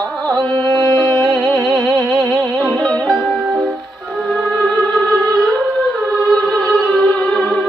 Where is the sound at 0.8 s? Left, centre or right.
Left.